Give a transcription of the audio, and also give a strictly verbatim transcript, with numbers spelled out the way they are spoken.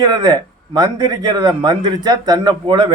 மந்திரிக்கிறத மந்திரிச்சா தன்னை போல.